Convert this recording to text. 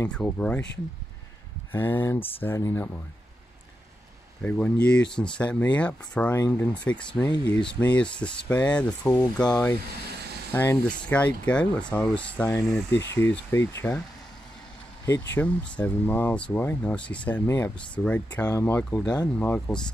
Corporation, and certainly not mine. Everyone used and set me up, framed and fixed me, used me as the spare, the fall guy and the scapegoat as I was staying in a disused beach hut. Hitcham, 7 miles away, nicely set me up as the red car Michael Dunn, Michael's